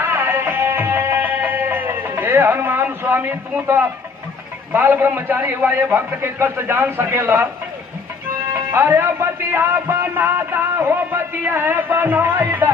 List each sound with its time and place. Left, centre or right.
0.0 s music: right
4.7 s a man's voice: right
8.5 s a man's voice: right